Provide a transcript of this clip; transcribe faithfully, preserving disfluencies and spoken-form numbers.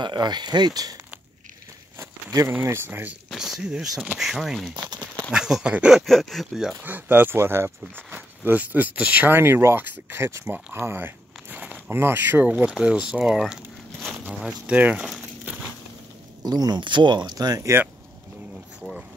I hate giving these. I see there's something shiny. Yeah, that's what happens. This, it's the shiny rocks that catch my eye. I'm not sure what those are. Right there. Aluminum foil, I think. Yep. Aluminum foil.